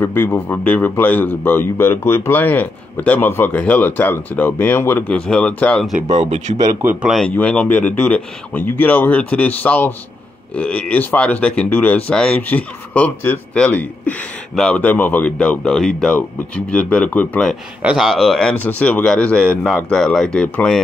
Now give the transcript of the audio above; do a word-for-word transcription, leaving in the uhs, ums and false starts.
People from different places, bro. You better quit playing. But that motherfucker hella talented, though. Ben Whittaker's hella talented, bro. But you better quit playing. You ain't gonna be able to do that. When you get over here to this sauce, it's fighters that can do that same shit, bro. I'm just telling you. Nah, but that motherfucker dope, though. He dope. But you just better quit playing. That's how uh, Anderson Silva got his ass knocked out like that playing.